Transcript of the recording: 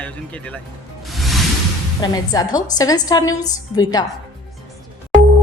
आयोजन केलेलं आहे. Ramesh Jadhav, 7 star news, Vita.